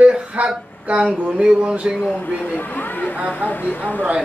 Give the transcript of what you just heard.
Had kanggone wong sing ngombe niki bi ahadi amrain.